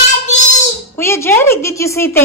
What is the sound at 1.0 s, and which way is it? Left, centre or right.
A woman's voice, centre.